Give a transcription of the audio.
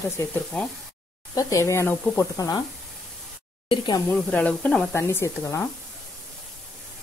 சேர்த்துருக்கோம். இப்போ தேவையான உப்பு போட்டுக்கலாம். கத்திரிக்காய் மூழ்கிற அளவுக்கு நம்ம தண்ணி சேர்த்துக்கலாம்.